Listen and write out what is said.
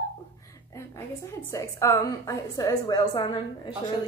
And I guess I had 6. So it has whales on them. I